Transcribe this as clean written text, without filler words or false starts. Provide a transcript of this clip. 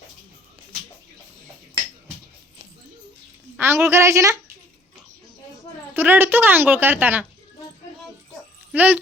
आंघोळ करायची ना? तू रडतो का आंघोळ करताना? लल.